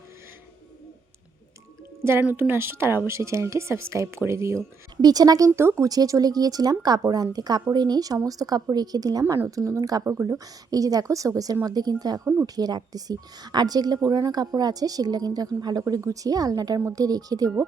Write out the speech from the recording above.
যারা নতুন আসছো তারা অবশ্যই চ্যানেলটি সাবস্ক্রাইব করে দিও। বিছানা কিন্তু গুছিয়ে চলে গিয়েছিলাম কাপড় আনতে। কাপড় এনে সমস্ত কাপড় রেখে দিলাম, আর নতুন নতুন কাপড়গুলো এই যে দেখো শোকেসের মধ্যে কিন্তু এখন উঠিয়ে রাখতেছি। আর যেগুলো পুরানো কাপড় আছে সেগুলো কিন্তু এখন ভালো করে গুছিয়ে আলনাটার মধ্যে রেখে দেবো।